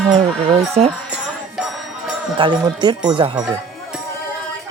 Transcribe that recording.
রয়েছে, কালী মূর্তির পূজা হবে।